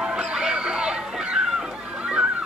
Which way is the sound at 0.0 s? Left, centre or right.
Centre.